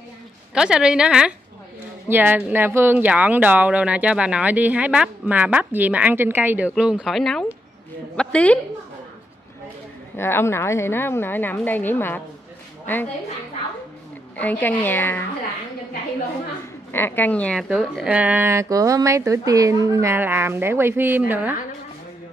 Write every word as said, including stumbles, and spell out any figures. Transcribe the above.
Có sari nữa hả? Giờ nè Phương dọn đồ đồ nè cho bà nội đi hái bắp, mà bắp gì mà ăn trên cây được luôn, khỏi nấu. Bắp tím. Rồi ông nội thì nói ông nội nằm ở đây nghỉ mệt. À, căn nhà à, căn nhà tuổi, à, của mấy tuổi teen làm để quay phim rồi đó.